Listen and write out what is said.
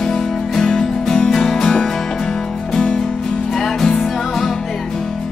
How did something